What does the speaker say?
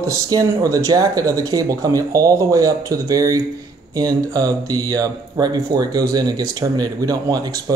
The skin or the jacket of the cable coming all the way up to the very end of the, right before it goes in and gets terminated. We don't want exposed.